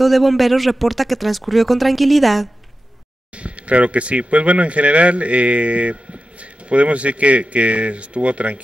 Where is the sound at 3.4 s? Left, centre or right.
Right.